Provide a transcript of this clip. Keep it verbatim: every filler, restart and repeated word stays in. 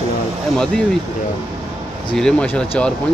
ये मादी है भी। जीरे माशाल्लाह चार पांच।